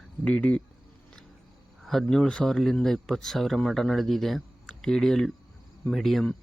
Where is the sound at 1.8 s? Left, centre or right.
Centre.